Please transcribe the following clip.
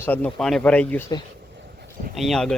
વરસાદનું પાણી ભરાઈ ગયું છે અહીંયા આગળ.